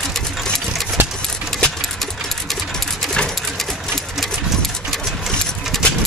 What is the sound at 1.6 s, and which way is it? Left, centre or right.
Sewing machine, centre.